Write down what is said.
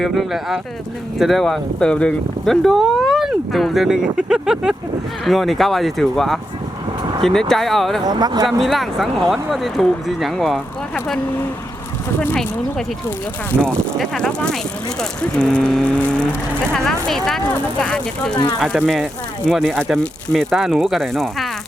บหนึงแหละอ่ะ เติมหนึ่ง จะได้ว่าเติมหนึ่งโดนๆถูกเดือนหนึ่ง งอนี่ก้าวว่าจะถูกว่าอ่ะคิดในใจเอานะ มัก จะมีร่างสังหรณ์ว่าจะถูกสิหยังวะ ก็ถ้าเพิ่นให้หนูหนูก็สิถูกอยู่ค่ะ เนาะ แต่ถ้าเราบ่ให้หนูหนูก็คือ อืม แต่ถ้าเราเมตตาหนูหนูก็อาจจะถือ อาจจะแม่งวดนี้อาจจะเมตตาหนูก็ได้เนาะ ค่ะ